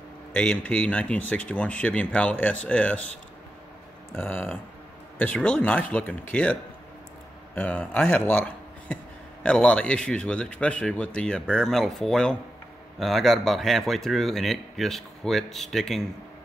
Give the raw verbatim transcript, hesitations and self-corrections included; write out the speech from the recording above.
A M T nineteen sixty-one Chevy Impala S S. Uh, it's a really nice looking kit. Uh, I had a lot of had a lot of issues with it, especially with the uh, bare metal foil. Uh, I got about halfway through and it just quit sticking.